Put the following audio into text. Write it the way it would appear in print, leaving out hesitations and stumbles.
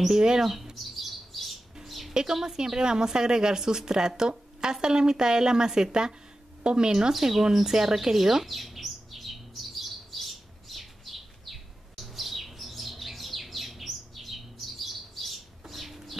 Vivero. Y como siempre vamos a agregar sustrato hasta la mitad de la maceta o menos según sea requerido.